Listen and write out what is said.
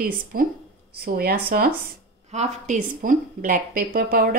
Teaspoon soya sauce, half teaspoon black pepper powder.